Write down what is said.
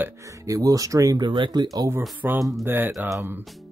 It will stream directly over from that.